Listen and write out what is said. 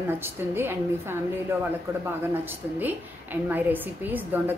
నచ్చుతుంది అండ్ మీ ఫ్యామిలీలో వాళ్ళకి కూడా బాగా నచ్చుతుంది. And my recipes.